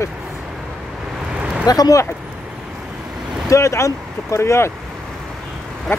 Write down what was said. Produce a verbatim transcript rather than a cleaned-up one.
رقم واحد، ابتعد عن السكريات.